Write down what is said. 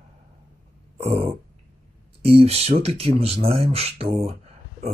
И все-таки мы знаем, что